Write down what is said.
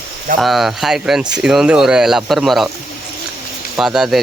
Hi friends, இது வந்து ஒரு லப்பர் மரம் பார்த்தா.